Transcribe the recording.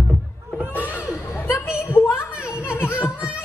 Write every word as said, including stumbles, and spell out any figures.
จะมีผัวใหม่เนี่ยไม่เอาไง